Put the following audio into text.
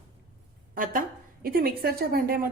आता इथे मिक्सरच्या भांड्यामध्ये.